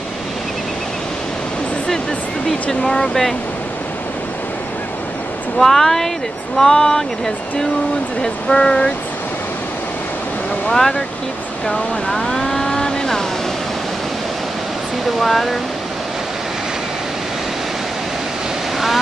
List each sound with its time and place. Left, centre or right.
2.8 s speech: centre
5.6 s speech: centre
8.2 s speech: centre
10.7 s speech: centre
11.6 s vehicle: centre
15.0 s speech: centre